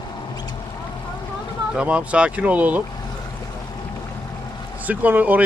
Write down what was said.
Tamam, sakin ol oğlum. Sık onu oraya.